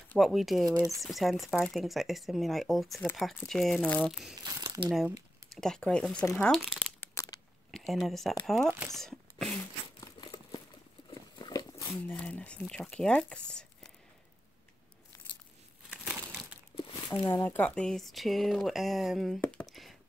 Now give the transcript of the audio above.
What we do is we tend to buy things like this and we like alter the packaging or, you know, decorate them somehow. Another set of hearts. And then some chalky eggs. And then I got these two.